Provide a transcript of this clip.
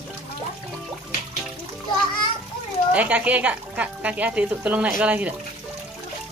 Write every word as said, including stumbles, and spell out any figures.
Eh kaki kak, kak kaki adik itu tolong naik lagi dak.